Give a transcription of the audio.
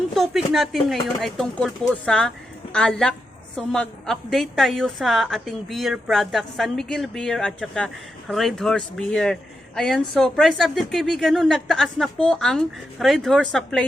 Ang topic natin ngayon ay tungkol po sa alak. So mag-update tayo sa ating beer product, San Miguel Beer at saka Red Horse Beer. Ayan, so price update, kaibigan, no, nagtaas na po ang Red Horse sa